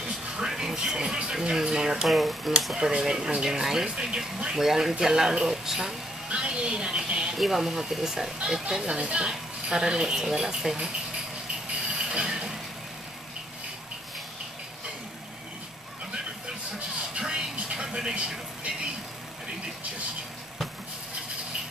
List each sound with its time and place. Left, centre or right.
0.0 s speech: centre
2.0 s speech: centre
7.3 s speech: centre
11.8 s vehicle: centre
17.2 s television: centre